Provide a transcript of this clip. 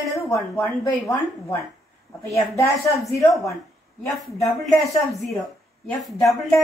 1, 1 by 1 1. அப்போ f dash of 0 1, f double dash of 0, f double dash.